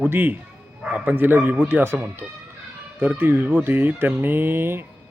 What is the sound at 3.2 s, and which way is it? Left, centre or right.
Speech, right.